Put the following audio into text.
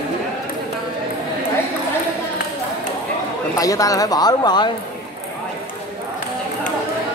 Cầm tay giơ tay là phải bỏ đúng rồi.